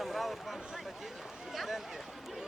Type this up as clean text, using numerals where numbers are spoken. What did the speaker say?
Правый фланг нападения, в центре.